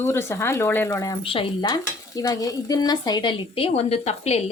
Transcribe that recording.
ಚೂರು ಸಹ ಲೋಳೆ ಲೋಳೆ ಅಂಶ ಇಲ್ಲ. ಇವಾಗ ಇದನ್ನು ಸೈಡಲ್ಲಿಟ್ಟು ಒಂದು ತಪ್ಪಲೆಯಲ್ಲಿ.